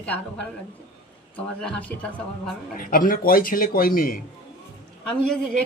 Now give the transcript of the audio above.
আরো ভালো লাগছে, তোমাদের হাসিটা তো আমার ভালো লাগছে। আপনার কয় ছেলে কয় মেয়ে? আমি যদি।